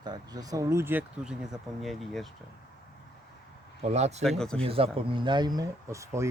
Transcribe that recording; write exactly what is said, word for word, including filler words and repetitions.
Tak, że są ludzie, którzy nie zapomnieli jeszcze tego, co Polacy, nie się stało. zapominajmy o swojej.